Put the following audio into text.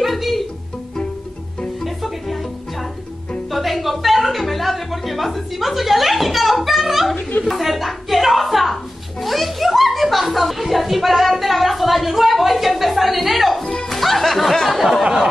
Perdí. Eso querías escuchar. No tengo perro que me ladre porque más encima soy alérgica a los perros. ¡Cerda asquerosa! Oye, ¿qué te pasa? Y a ti para darte el abrazo de Año Nuevo hay que empezar en enero.